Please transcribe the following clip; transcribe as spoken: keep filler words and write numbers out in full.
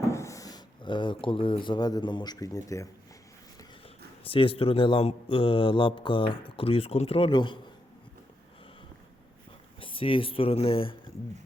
Е, Коли заведено, можеш підняти. З цієї сторони ламп, е, лапка круїз контролю. З цієї сторони.